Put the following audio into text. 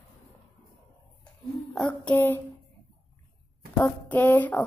Okay. Okay.